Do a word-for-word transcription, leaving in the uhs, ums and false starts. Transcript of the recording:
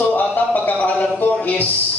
Ata pagkakaalam ko is.